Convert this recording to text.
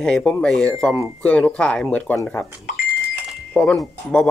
ให้ผมไปซ่อมเครื่องให้ลูกค้าให้หมดก่อนนะครับ เพราะมันเบา